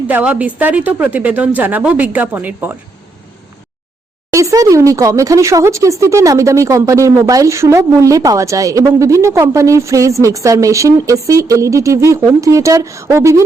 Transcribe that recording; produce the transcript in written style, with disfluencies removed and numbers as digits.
দেওয়া বিস্তারিত প্রতিবেদন জানাবো বিজ্ঞাপনের পর। এসআর ইউনিকম, এখানে সহজ কিস্তিতে নামিদামি কোম্পানির মোবাইল সুলভ মূল্যে পাওয়া যায় এবং বিভিন্ন কোম্পানির fridge, mixer machine, AC, LED TV, home theatre ও বিভিন্ন।